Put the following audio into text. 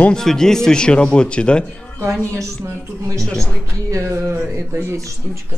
Он все действующий, рабочий, да? Конечно, тут мы шашлыки, это есть штучка.